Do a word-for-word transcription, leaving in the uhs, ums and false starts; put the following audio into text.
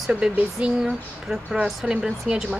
Seu bebezinho, pra, pra sua lembrancinha de